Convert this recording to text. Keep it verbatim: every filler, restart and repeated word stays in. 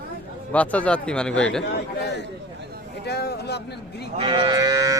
বাচ্চা জাত কি মানিক ভাই এটা? এটা হলো আপনার গ্রি।